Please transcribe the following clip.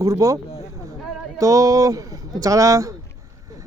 ঘুরবো। তো যারা